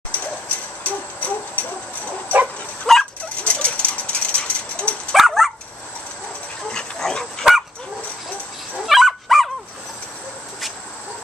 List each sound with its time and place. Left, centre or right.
0.1 s owl: left
2.9 s dog: centre
3.4 s pigeon: left
5.1 s dog: centre
6.7 s dog: centre
8.8 s dog: centre